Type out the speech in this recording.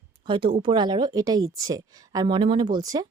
হয়তো উপরওয়ালারও এটাই ইচ্ছে। আর মনে মনে বলছে,